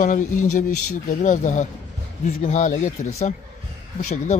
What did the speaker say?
Sonra bir ince bir işçilikle biraz daha düzgün hale getirirsem bu şekilde.